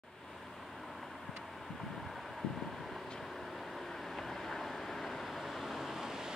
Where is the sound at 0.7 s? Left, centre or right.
Centre.